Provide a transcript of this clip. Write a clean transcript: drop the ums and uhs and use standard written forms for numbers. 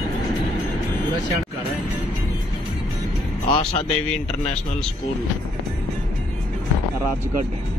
पूरा कर है। Asha Devi international school Rajgarh.